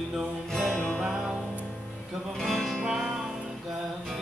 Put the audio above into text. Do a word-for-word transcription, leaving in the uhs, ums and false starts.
Don't play around, cover much ground, got.